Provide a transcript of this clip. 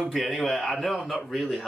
Could be anywhere. I know I'm not really